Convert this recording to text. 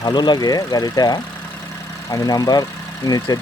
ভালো লাগে গাড়িটা, আমি নাম্বার নিচে।